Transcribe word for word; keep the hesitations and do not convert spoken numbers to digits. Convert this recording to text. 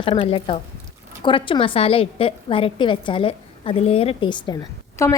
മാത്രമല്ല കേട്ടോ, കുറച്ച് മസാല ഇട്ട് വരട്ടി വെച്ചാൽ അതിലേറെ ടേസ്റ്റാണ്.